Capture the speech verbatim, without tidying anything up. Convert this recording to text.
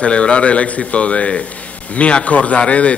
Celebrar el éxito de Me acordaré de.